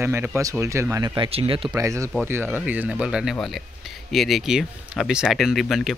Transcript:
है मेरे पास, wholesale manufacturing है, तो प्राइसेस बहुत ही ज़्यादा रीजनेबल रहने वाले हैं। ये देखिए अभी सैटिन रिबन के।